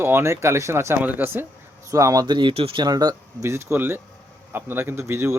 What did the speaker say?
অনেক কালেকশন আছে আমাদের কাছে। সো আমাদের ইউটিউব চ্যানেলটা ভিজিট করলে আপনারা কিন্তু ভিডিওগুলো।